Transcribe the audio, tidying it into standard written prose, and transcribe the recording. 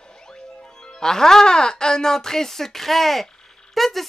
Ah ah! Un entrée secret! Test de